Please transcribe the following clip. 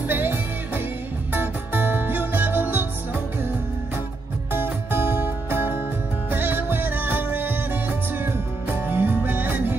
Baby, you never looked so good. Then when I ran into you and